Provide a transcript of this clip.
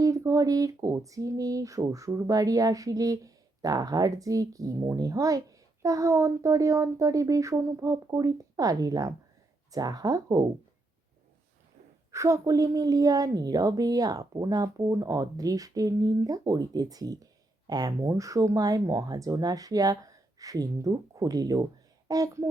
ঘরের কচি মেয়ে শ্বশুর বাড়ি আসিলে তাহার যে কি মনে হয় তাহা অন্তরে অন্তরে বেশ অনুভব করিতে পারিলাম। যাহা হউক, সকলে মিলিয়া নীরবে আপন আপন অদৃষ্টের নিন্দা করিতেছি। এমন সময় মহাজন আসিয়া সিন্দুক খুলিল। এক।